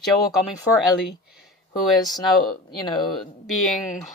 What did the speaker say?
Joel coming for Ellie, who is now, you know, being